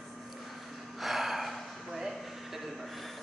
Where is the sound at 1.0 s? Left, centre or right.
Centre.